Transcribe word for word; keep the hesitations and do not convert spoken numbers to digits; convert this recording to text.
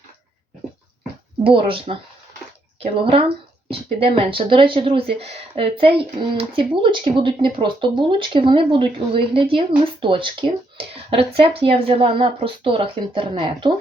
Борошна кілограм, чи піде менше. До речі, друзі, цей, ці булочки будуть не просто булочки, вони будуть у вигляді листочків. Рецепт я взяла на просторах інтернету.